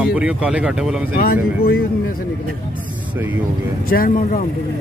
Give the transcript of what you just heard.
रामपुरी काले घाटे वालों में से निकले। हाँ जी, वही उनमें से निकले। सही हो गया। जैन मान रामपुरी।